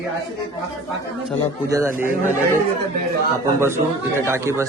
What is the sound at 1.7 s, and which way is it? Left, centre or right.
Speech, centre.